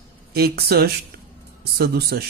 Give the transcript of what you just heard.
61 67.